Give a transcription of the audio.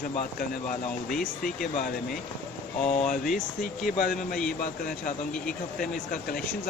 मैं बात करने वाला हूँ रेस 3 के बारे में। और रेस 3 के बारे में मैं ये बात करना चाहता हूँ कि एक हफ्ते में इसका कलेक्शन।